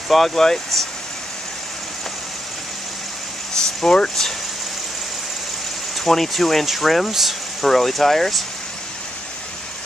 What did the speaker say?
Fog lights, sport, 22-inch rims, Pirelli tires.